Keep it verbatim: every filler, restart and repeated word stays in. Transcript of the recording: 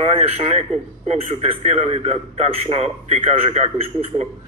Nađeš nekog kog su testirali da tačno ti kaže kako iskustvo.